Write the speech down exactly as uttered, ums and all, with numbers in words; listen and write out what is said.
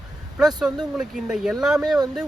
Plus வந்து உங்களுக்கு இந்த எல்லாமே வந்து.